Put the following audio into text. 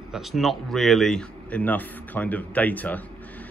That's not really enough kind of data.